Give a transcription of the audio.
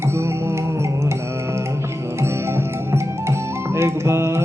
কমলাসনে একবার।